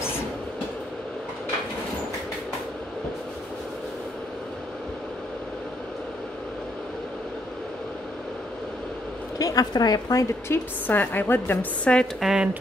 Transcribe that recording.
Okay, after I apply the tips, I let them set, and